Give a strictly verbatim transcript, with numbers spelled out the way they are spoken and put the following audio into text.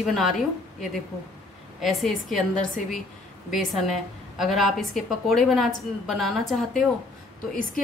बना रही हूँ। ये देखो ऐसे इसके अंदर से भी बेसन है। अगर आप इसके पकोड़े बना बनाना चाहते हो तो इसके।